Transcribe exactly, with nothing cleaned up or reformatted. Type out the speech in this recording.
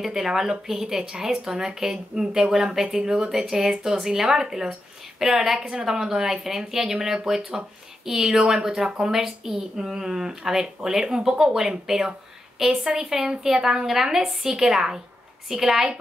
Te lavas los pies y te echas esto, no es que te huelan peste y luego te eches esto sin lavártelos. Pero la verdad es que se nota un montón la diferencia. Yo me lo he puesto y luego me he puesto las Converse y, mmm, a ver, oler un poco huelen, pero esa diferencia tan grande sí que la hay. Sí que la hay.